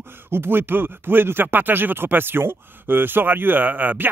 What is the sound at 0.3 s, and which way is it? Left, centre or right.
Speech, right.